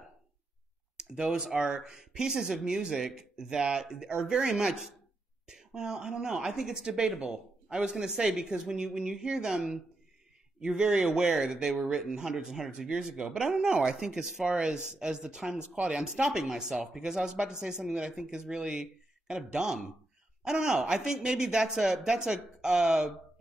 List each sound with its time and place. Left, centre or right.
0.9 s speech: centre